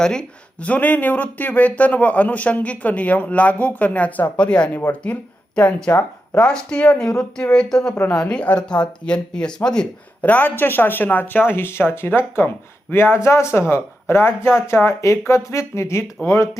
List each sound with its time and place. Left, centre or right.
0.0 s speech: centre
7.5 s speech: centre
10.2 s a man's voice: left